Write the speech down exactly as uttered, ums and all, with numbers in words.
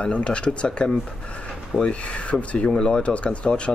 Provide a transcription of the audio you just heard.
Ein Unterstützercamp, wo ich fünfzig junge Leute aus ganz Deutschland